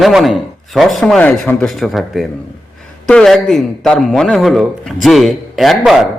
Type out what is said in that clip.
মনে সবসময় সন্তুষ্ট থাকতেন। তো একদিন তার মনে হলো যে একবার